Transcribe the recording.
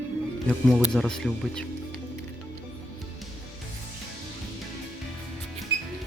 Як молодь зараз любить.